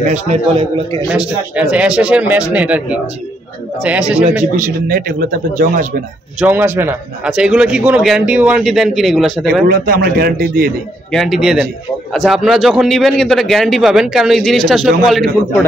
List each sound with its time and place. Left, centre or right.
0.1 s a man's voice: right
1.1 s a man's voice: centre
4.6 s a man's voice: right
6.4 s a man's voice: centre
9.7 s a man's voice: right
11.1 s a man's voice: centre